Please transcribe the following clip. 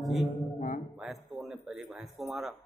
जी। हाँ। भैंस तो उन्होंने पहले भैंस को मारा।